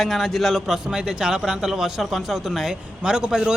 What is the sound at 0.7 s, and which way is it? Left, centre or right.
Speech, centre.